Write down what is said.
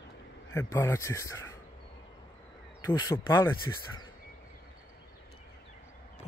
E, pala cisterna. Tu su pale cisterne.